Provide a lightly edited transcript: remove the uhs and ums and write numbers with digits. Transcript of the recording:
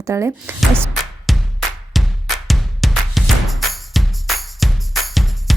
ಮಾಡ್ತಾಳೆ.